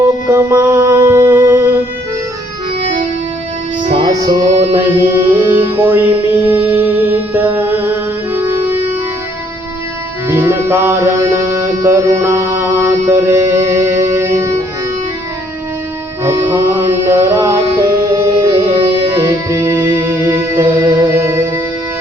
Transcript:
લોકમાં સાસો નહીં કોઈ મીત, બિન કારણ કરુણા કરે, અખંડ રાખે પ્રીત.